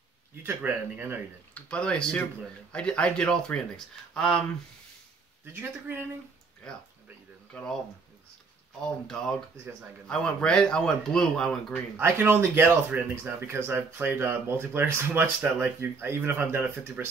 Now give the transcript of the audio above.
You took red ending. I know you did. By the way, You took blue ending. I did all three endings. Did you get the green ending? Yeah. I bet you didn't. Got all of them. All of them, dog. This guy's not good. I want red, I want blue, I want green. I can only get all three endings now because I've played multiplayer so much that, like, you, even if I'm down at 50%,